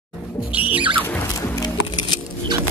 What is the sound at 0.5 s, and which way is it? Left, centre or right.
Music, centre.